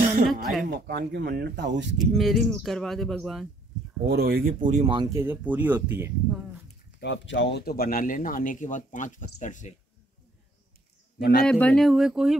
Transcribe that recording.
मन्नत है। मकान की मन्नत हाउस की। मेरी भी करवा दे भगवान। और होएगी पूरी मांग के जब पूरी होती है। हाँ। तो आप चाहो तो बना लेना आने के बाद 5 पत्थर से। मैं बने हुए को ही।